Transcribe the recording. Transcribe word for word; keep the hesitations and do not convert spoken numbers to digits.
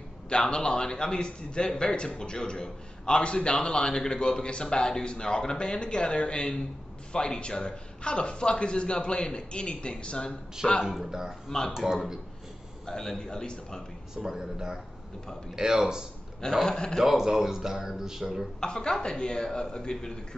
Down the line, I mean, it's, it's very typical JoJo. Obviously, down the line, they're gonna go up against some bad dudes, and they're all gonna band together and fight each other. How the fuck is this gonna play into anything, son? I, Shut dude gonna die. I'm My dude. calling it. At least the puppy. Somebody gotta die. The puppy. L's. Dog, dogs always die in this show. I forgot that, yeah, a, a good bit of the crew.